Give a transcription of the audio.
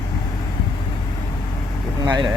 อยู่ข้างในไหน